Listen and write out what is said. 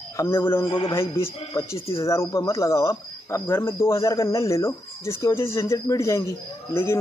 हमने बोला उनको कि भाई 20, 25, 30 हज़ार रुपये मत लगाओ, आप घर में 2000 का नल ले लो, जिसकी वजह से झंझट मिट जाएंगी। लेकिन।